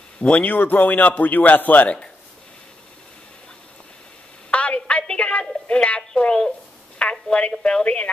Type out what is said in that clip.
When you were growing up, were you athletic? I think I had natural athletic ability, and